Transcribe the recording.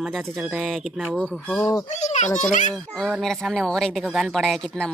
मजा से चलता है कितना, ओ हो, चलो चलो। और मेरा सामने और एक देखो गन पड़ा है कितना।